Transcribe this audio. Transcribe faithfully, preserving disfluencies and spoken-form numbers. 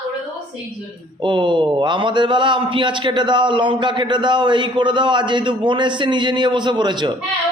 করে দেবো সেই জন্য। ও, আমাদের বেলা আম পেঁয়াজ কেটে দাও, লঙ্কা কেটে দাও, এই করে দাও, আর যেহেতু বোন এসছে নিজে নিয়ে বসে পড়েছো। হ্যাঁ।